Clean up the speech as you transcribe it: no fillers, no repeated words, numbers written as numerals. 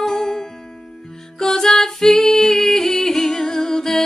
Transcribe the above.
'Cause I feel.